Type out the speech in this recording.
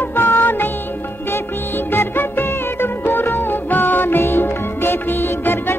வானை தேசிகர்கள் தேடும் குருவானை தேசிகர்கள்.